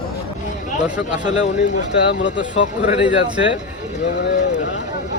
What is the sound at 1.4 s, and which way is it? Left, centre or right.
Speech, left.